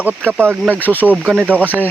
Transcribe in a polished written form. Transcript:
Takot kapag nagsusuob ka nito kasi.